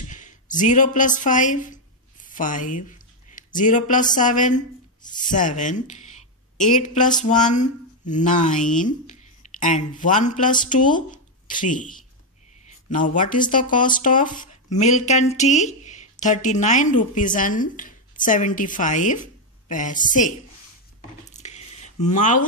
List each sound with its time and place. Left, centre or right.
0.1 s speech: left
21.3 s squish: centre